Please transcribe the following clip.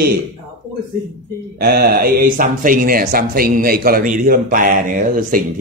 อ๋อพูดสิ่งที่ เออไอ something เนี่ย something ในกรณีที่มันแปลเนี่ยก็คือสิ่ง